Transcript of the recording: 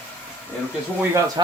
이렇게 소고기가 잘.